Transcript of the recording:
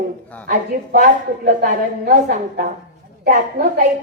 अजिबात कुठलं कारण न सांगता त्यातनं काही.